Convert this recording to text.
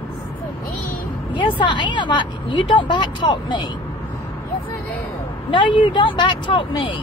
To me. Yes, I am. You don't backtalk me. Yes, I do. No, you don't backtalk me.